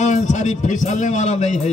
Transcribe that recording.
अंसारी फिसलने वाला नहीं है।